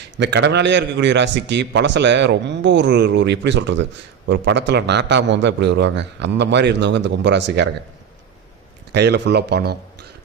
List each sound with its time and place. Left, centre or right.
0.2 s a man's voice: right
8.9 s a man's voice: right